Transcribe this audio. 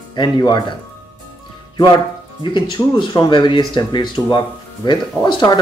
And you are done. You can choose from various templates to work with or start